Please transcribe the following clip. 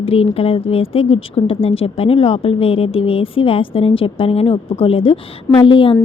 Green colour వేస్తే గుచ్చుకుంటుందని చెప్పాను. లోపల వేరేది వేసి వేస్తానని చెప్పాను, కానీ ఒప్పుకోలేదు. మళ్ళీ.